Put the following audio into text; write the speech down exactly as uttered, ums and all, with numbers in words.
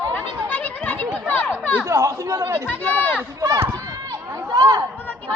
끝까지 끝까지 붙어 붙어. 얘들아, 수비하다 가야 돼, 수비하다 가야 돼, 수비하다. 나이스.